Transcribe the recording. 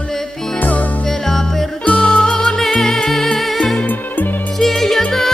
Le pido que la perdone si ella.